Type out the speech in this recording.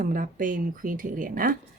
สำหรับเป็นควีนถือเหรียญนะ